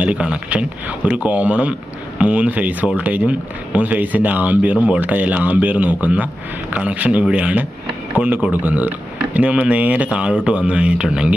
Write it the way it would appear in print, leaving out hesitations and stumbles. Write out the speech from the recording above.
Connection, ഒരു കോമണും 3 face വോൾട്ടേജും 3 ഫേസിന്റെ ആംബിയറും voltage അല്ല ആംബിയറും നോക്കുന്ന കണക്ഷൻ ഇവിടെയാണ് കൊണ്ടു കൊടുക്കുന്നത്. ഇനി നമ്മൾ നേരെ താഴോട്ട് വന്നു കഴിഞ്ഞിട്ടുണ്ടെങ്കിൽ